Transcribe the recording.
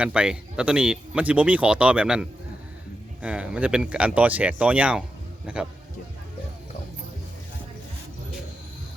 กันไป แต่ตัวนี้มันสิบ่มีขอต่อแบบนั้น มันจะเป็นอันต่อแฉกต่อยาวนะครับ 7 8 9